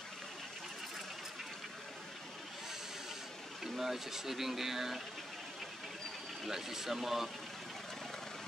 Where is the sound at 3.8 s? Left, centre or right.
Centre.